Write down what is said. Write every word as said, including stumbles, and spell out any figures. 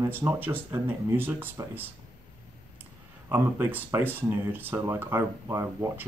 And it's not just in that music space. I'm a big space nerd, so like I, I watch.